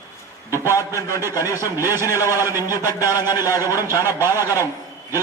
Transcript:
Department నుండి కనీసం లేచి నిలబడాలని ఇంగిత జ్ఞానం కానీ లేకపోవడం చాలా బాధాకరం.